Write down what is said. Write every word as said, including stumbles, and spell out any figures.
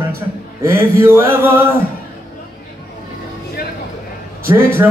If you ever change your